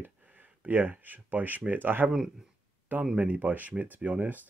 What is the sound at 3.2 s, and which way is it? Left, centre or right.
Speech, right.